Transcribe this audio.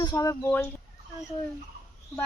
সবে বল।